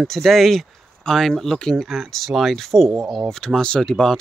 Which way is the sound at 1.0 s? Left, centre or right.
Centre.